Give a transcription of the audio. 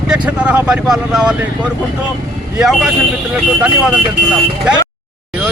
అధ్యక్ష తరహా పరిపాలన రావాలని కోరుకుంటూ ఈ అవకాశం మిత్రులకు ధన్యవాదాలు తెలుపుతున్నాం.